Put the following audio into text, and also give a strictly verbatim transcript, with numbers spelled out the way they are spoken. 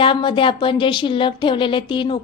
यामध्ये आपण जे शिल्लक ठेवलेले तीन.